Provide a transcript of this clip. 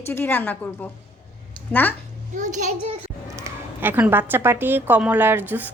খিচুড়ি রান্না করব না? এখন বাচ্চা পাটি কমলার জুস।